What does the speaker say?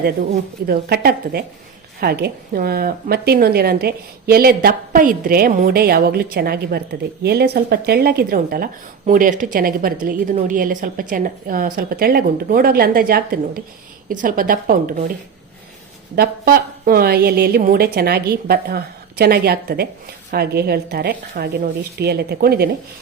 ಅದು ಇದು ಕಟ್ಟಾಗ್ತದೆ. ಹಾಗೆ ಮತ್ತೆ ಇನ್ನೊಂದೇನೆಂದರೆ, ಎಲೆ ದಪ್ಪ ಇದ್ದರೆ ಮೂಡೆ ಯಾವಾಗಲೂ ಚೆನ್ನಾಗಿ ಬರ್ತದೆ. ಎಲೆ ಸ್ವಲ್ಪ ತೆಳ್ಳಗಿದ್ರೆ ಉಂಟಲ್ಲ, ಮೂಡೆ ಅಷ್ಟು ಚೆನ್ನಾಗಿ ಬರ್ತದೆ. ಇದು ನೋಡಿ, ಎಲೆ ಸ್ವಲ್ಪ ತೆಳ್ಳಗುಂಟು, ನೋಡುವಾಗಲೇ ಅಂದಾಜು ಆಗ್ತದೆ ನೋಡಿ. ಇದು ಸ್ವಲ್ಪ ದಪ್ಪ ಉಂಟು ನೋಡಿ. ದಪ್ಪ ಎಲೆಯಲ್ಲಿ ಮೂಡೆ ಚೆನ್ನಾಗಿ ಆಗ್ತದೆ ಹಾಗೆ ಹೇಳ್ತಾರೆ. ಹಾಗೆ ನೋಡಿ, ಇಷ್ಟು ಎಲೆ ತಗೊಂಡಿದ್ದೇನೆ.